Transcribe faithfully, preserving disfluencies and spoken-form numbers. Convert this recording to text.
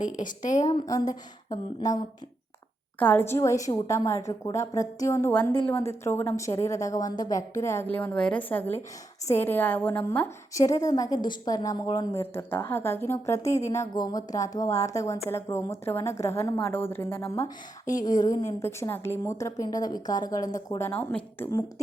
ಎಷ್ಟೇ ಒಂದು ನಾವು ಕಾಳಜಿ ವಹಿಸಿ ಊಟ ಮಾಡಿದ್ರು ಕೂಡ ಪ್ರತಿಯೊಂದು ಒಂದಿಲ್ಲ ಒಂದು ಇದ್ರೊಳಗೆ ನಮ್ಮ ಶರೀರದಾಗ ಒಂದು ಬ್ಯಾಕ್ಟೀರಿಯಾ ಆಗಲಿ, ಒಂದು ವೈರಸ್ ಆಗಲಿ ಸೇರಿ ಅವು ನಮ್ಮ ಶರೀರದ ಮ್ಯಾಗೆ ದುಷ್ಪರಿಣಾಮಗಳನ್ನು ಬೀರ್ತಿರ್ತಾವೆ. ಹಾಗಾಗಿ ನಾವು ಪ್ರತಿದಿನ ಗೋಮೂತ್ರ ಅಥವಾ ವಾರದಾಗ ಒಂದು ಸಲ ಗೋಮೂತ್ರವನ್ನು ಗ್ರಹಣ ಮಾಡೋದರಿಂದ ನಮ್ಮ ಈ ಯೂರಿನ್ ಇನ್ಫೆಕ್ಷನ್ ಆಗಲಿ, ಮೂತ್ರಪಿಂಡದ ವಿಕಾರಗಳಿಂದ ಕೂಡ ನಾವು ಮಿಕ್ತಿ ಮುಕ್ತಿ.